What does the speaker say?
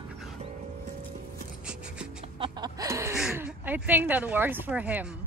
I think that works for him.